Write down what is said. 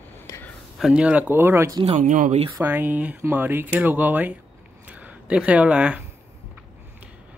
Hình như là của Roi Chiến Thần nhưng mà bị phai mờ đi cái logo ấy. Tiếp theo là.